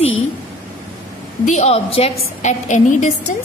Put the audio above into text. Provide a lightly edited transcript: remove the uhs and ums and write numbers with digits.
See the objects at any distance?